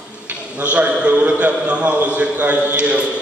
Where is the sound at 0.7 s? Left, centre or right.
Right.